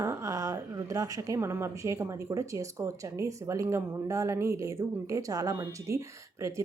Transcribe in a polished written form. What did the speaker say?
ఆ రుద్రాక్షకే మనం అభిషేకం అది కూడా చేసుకోవచ్చండి. శివలింగం ఉండాలని లేదు, ఉంటే చాలా మంచిది. ప్రతి.